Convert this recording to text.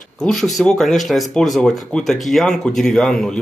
Лучше всего, конечно, использовать какую-то киянку деревянную,